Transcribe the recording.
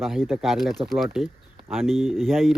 हा इथं कारल्याचा प्लॉट आहे आणि ह्या.